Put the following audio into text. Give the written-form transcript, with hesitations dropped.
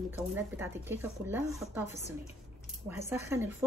المكونات بتاعت الكيكه كلها احطها في الصينية، وهسخن الفرن.